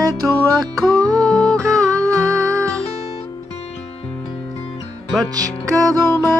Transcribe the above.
と憧れ、街角。